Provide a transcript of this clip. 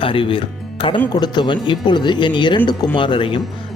அறிவீர். கடன் கொடுத்தவன் இப்பொழுது என் 2 குமாரரையும்